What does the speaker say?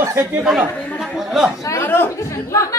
छेकिएको ल। ल।